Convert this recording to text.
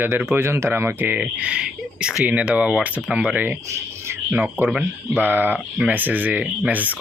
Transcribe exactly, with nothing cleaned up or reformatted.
যাদের প্রয়োজন তারা আমাকে স্ক্রিনে দেওয়া হোয়াটসঅ্যাপ নাম্বারে নক করবেন বা মেসেজে মেসেজ।